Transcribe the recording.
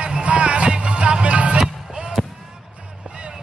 By, they would stop and say,